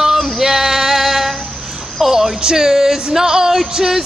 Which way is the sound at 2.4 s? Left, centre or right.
Centre.